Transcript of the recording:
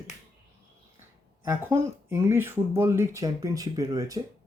এখন English football league চ্যাম্পিয়নশিপে রয়েছে।